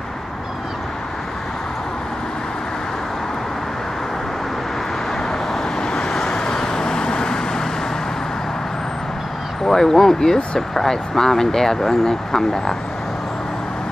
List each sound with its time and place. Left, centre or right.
5.8 s vehicle: centre
9.7 s speech: centre